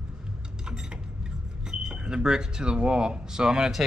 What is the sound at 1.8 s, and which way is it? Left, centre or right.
Speech, centre.